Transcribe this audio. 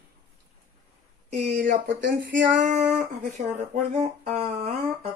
Y la potencia, a ver si lo recuerdo, a